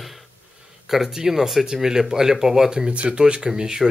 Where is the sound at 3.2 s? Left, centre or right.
Right.